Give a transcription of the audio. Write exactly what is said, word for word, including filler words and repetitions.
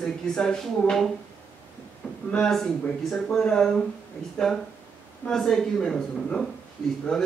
X al cubo más cinco equis al cuadrado, ahí está, más x menos uno, ¿no? Listo. ¿Dónde